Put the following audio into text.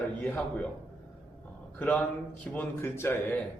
이해하고요. 그러한 기본 글자에.